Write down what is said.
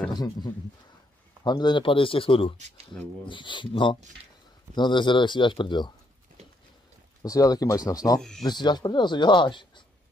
Hlavně tady nepadej z těch schodů. Nebo. No. No, to je zvědavý, jak si děláš prdel. To si dělá taky majstnost, no. Ty si děláš prdel, co děláš?